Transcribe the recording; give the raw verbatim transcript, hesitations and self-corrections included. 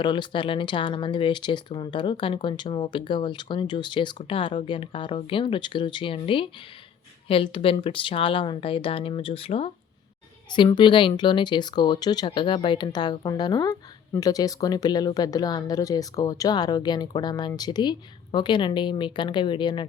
ఒలుస్తారని చాలా మంది వేస్ట్ చేస్తూ ఉంటారు. కానీ కొంచెం ఓపికగా ఒలుచుకొని జ్యూస్ చేసుకుంటే ఆరోగ్యానికి ఆరోగ్యం, రుచికి రుచి అండి. హెల్త్ బెనిఫిట్స్ చాలా ఉంటాయి దానిమ్మ జ్యూస్లో. సింపుల్గా ఇంట్లోనే చేసుకోవచ్చు, చక్కగా బయట తాగకుండాను ఇంట్లో చేసుకొని పిల్లలు పెద్దలు అందరూ చేసుకోవచ్చు. ఆరోగ్యానికి కూడా మంచిది. ఓకేనండి, మీకు కనుక వీడియో.